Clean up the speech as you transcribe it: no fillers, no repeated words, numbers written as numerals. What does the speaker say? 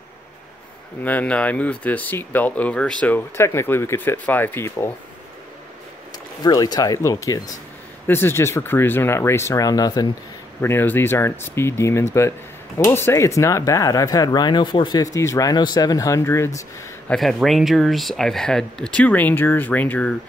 And then I moved the seat belt over, so technically we could fit 5 people. Really tight, little kids. This is just for cruising, we're not racing around nothing. Everybody knows these aren't speed demons, but I will say it's not bad. I've had Rhino 450s, Rhino 700s, I've had Rangers, I've had 2 Rangers, Ranger